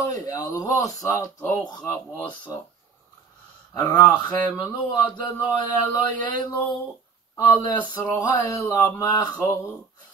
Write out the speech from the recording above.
על בשר תוך בשר. רחם נא אדוני אלוהינו על ישראל עמך.